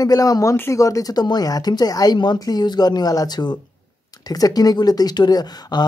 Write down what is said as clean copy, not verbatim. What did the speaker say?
बेलामा मन्थली गर्दैछु त म यहाँ थिम चाहिँ I monthly use गर्नेवाला छु, ठिक छ, किनकि उसले त स्टोरी।